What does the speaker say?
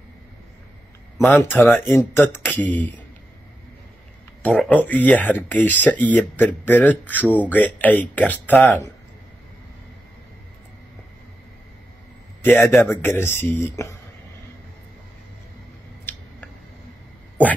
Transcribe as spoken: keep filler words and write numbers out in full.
Maantana in dadkii Burco iyo Hargeysa iyo Berbera joogay ay gartaan, dee adaaba garansiiyey. Wax.